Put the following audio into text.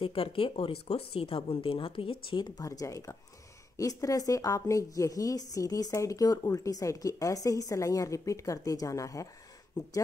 करके और इसको सीधा बुन देना, तो ये छेद भर जाएगा। इस तरह से आपने यही सीधी साइड की और उल्टी साइड की ऐसे ही सिलाइयां रिपीट करते जाना है। जब।